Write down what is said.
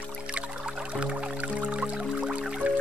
(no speech)